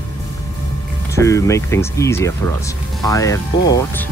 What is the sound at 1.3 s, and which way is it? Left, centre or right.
Speech, centre.